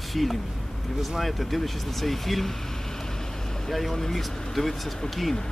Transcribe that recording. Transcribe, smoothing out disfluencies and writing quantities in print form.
Фільмі. І ви знаєте, дивлячись на цей фільм, я його не міг дивитися спокійно.